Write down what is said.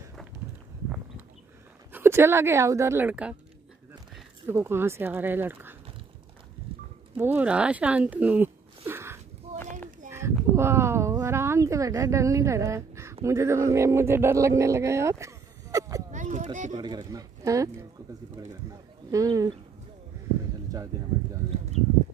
चला गया उधर लड़का। देखो कहाँ से आ रहा है लड़का, वो रहा शांतनु। वाह, आराम से बैठा है, डर नहीं लग रहा है मुझे तो। मुझे डर लगने लगा यार। उसको कस के पकड़ के रखना। हाँ? उसको कस के पकड़ के रखना। चार्ज देना पड़ेगा।